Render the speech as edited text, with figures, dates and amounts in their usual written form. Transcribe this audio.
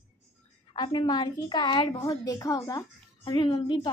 आपने मार्की का ऐड बहुत देखा होगा अपने मम्मी।